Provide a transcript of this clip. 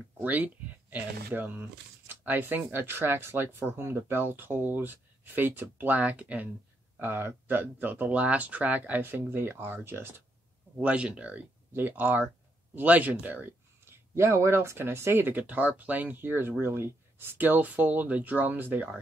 Great, and I think tracks like For Whom the Bell Tolls, Fade to Black, and the last track, I think they are just legendary. They are legendary. Yeah, what else can I say? The guitar playing here is really skillful. The drums, they are